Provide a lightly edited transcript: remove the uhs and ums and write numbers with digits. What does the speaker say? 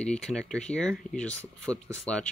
connector here. You just flip this latch